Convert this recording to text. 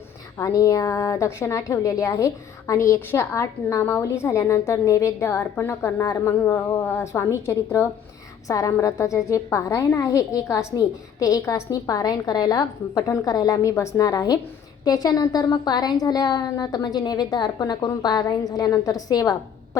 आणि दक्षिणा ठेवलेली आहे. आणि 108 नामावली झाल्यानंतर नैवेद्य अर्पण करणार. मग स्वामी चरित्र सारामृताचं जे पारायण आहे एक आसनी, ते एक आसनी पारायण करायला, पठण करायला मी बसणार आहे. त्याच्यानंतर मग पारायण झाल्यानंतर म्हणजे नैवेद्य अर्पण करून पारायण झाल्यानंतर सेवा.